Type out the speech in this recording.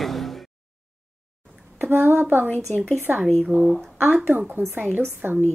သဘာဝပတ်ဝန်းကျင်ကိစ္စတွေကို အားသွန်ခွန်စိုက်လုပ်ဆောင်နေ